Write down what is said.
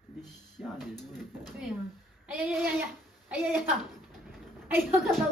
你下去。对呀。哎呀呀呀呀！哎呀呀！哎呦个老！